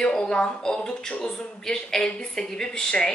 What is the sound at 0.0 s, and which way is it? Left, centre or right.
Speech, left.